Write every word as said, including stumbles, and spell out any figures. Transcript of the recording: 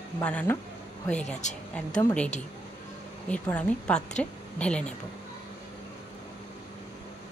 বানানো হয়ে গেছে, একদম রেডি। এরপর আমি পাত্রে ঢেলে নেব।